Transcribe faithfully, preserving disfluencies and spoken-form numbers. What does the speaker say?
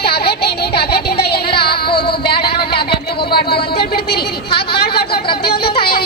Tablet ಏನು, tablet ಇಂದ ಏನಾರ ಆಗ್ಬೋದು, ಬ್ಯಾಡ, ನಾವು ಟ್ಯಾಬ್ಲೆಟ್ ತಗೋಬಾರ್ದು ಅಂತ ಹೇಳ್ಬಿಡ್ತೀರಿ. ಹಾಗೆ ಮಾಡ್ಬಾರ್ದು. ಪ್ರತಿಯೊಂದು ತಾಯಿ.